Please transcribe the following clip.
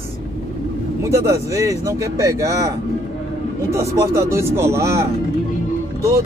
Muitas das vezes não quer pegar um transportador escolar. Todo